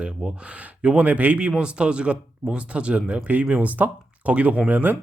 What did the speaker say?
뭐 요번에 베이비 몬스터즈가 몬스터즈였나요? 베이비 몬스터? 거기도 보면은.